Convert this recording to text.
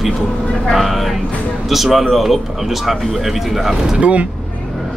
People. And just to round it all up, I'm just happy with everything that happened today. Boom.